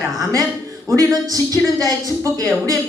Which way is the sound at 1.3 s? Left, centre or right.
Right.